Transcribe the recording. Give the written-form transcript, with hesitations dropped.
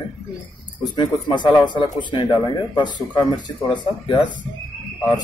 उसमें कुछ मसाला वसाला कुछ नहीं डालेंगे, बस सूखा मिर्ची, थोड़ा सा प्याज और।